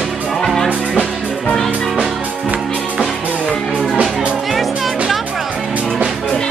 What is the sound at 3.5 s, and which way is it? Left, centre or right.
Music, centre.